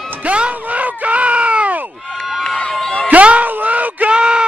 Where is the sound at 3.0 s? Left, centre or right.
Right.